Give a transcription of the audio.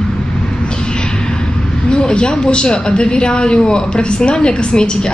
Ну, я больше доверяю профессиональной косметике.